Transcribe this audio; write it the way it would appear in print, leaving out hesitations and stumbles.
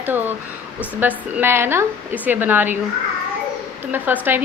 तो उस बस मैं ना इसे बना रही हूँ। तो मैं फर्स्ट टाइम।